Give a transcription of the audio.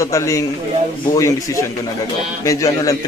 Totally buo yung decision ko na gagawin. Medyo ano lang.